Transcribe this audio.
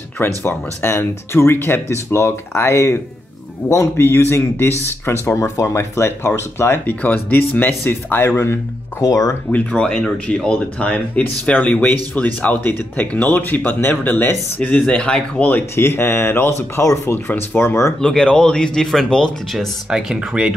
Transformers. And to recap this vlog, I won't be using this transformer for my flat power supply because this massive iron core will draw energy all the time. It's fairly wasteful, it's outdated technology, but nevertheless, this is a high quality and also powerful transformer. Look at all these different voltages I can create.